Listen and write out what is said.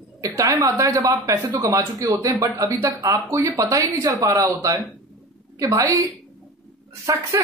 एक टाइम आता है जब आप पैसे तो कमा चुके होते हैं, बट अभी तक आपको ये पता ही नहीं चल पा रहा होता है कि भाई सक्सेस।